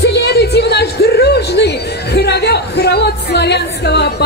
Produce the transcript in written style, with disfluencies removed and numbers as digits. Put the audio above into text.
Следуйте в наш дружный хоровод славянского.